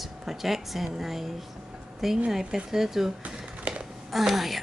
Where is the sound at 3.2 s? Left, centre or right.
Right.